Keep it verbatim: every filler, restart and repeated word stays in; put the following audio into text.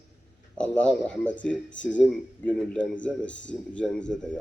Allah'ın rahmeti sizin gönüllerinize ve sizin üzerinize de.